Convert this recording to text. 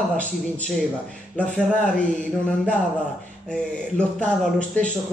Si vinceva, la Ferrari non andava, lottava lo stesso.